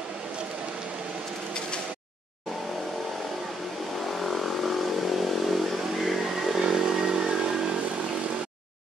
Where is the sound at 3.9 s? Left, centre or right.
Centre; by 8.4 s right.